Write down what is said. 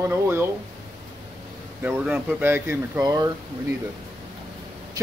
Oil that we're going to put back in the car. We need to